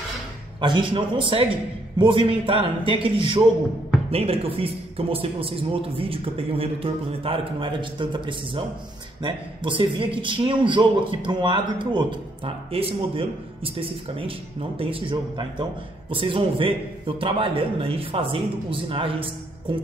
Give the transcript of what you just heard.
A gente não consegue movimentar, né? Não tem aquele jogo. Lembra que eu fiz, que eu mostrei para vocês no outro vídeo, que eu peguei um redutor planetário que não era de tanta precisão, né? Você via que tinha um jogo aqui para um lado e para o outro, tá? Esse modelo especificamente não tem esse jogo, tá? Então vocês vão ver eu trabalhando, né? A gente fazendo usinagens com